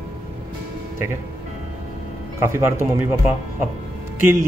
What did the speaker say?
ठीक है। काफ़ी बार तो मम्मी पापा आपके।